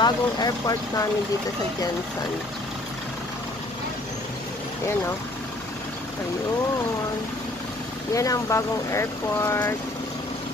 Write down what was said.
Bagong airport namin dito sa GenSan. Ayan o. Ayun. Yan ang bagong airport.